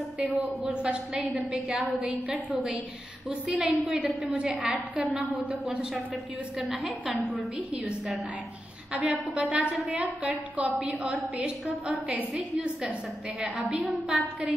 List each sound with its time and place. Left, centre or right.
0.2 s a woman's voice: right
3.5 s a woman's voice: right
4.6 s a woman's voice: right
6.6 s a woman's voice: centre
8.9 s a woman's voice: right
13.4 s a woman's voice: centre